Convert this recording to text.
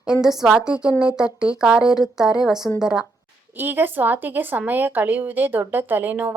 ಎಂದು ಸ್ವಾತಿ ಕೆನ್ನೆ ತಟ್ಟಿ ಕಾರೇರುತ್ತಾರೆ ವಸುಂಧರಾ. ಈಗ ಸ್ವಾತಿಗೆ ಸಮಯ ಕಳೆಯುವುದೇ ದೊಡ್ಡ ತಲೆನೋವಾಗಿದೆ.